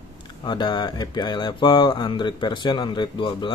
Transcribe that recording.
Ada API level, Android version, Android 12.